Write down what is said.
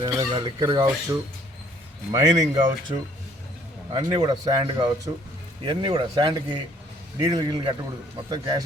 అదేవిధంగా లిక్కర్ కావచ్చు, మైనింగ్ కావచ్చు, అన్నీ కూడా శాండ్ కావచ్చు, ఇవన్నీ కూడా శాండ్కి డీడీలు గీడీలు కట్టకూడదు, మొత్తం క్యాష్.